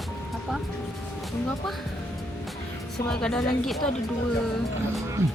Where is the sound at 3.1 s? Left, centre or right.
Centre.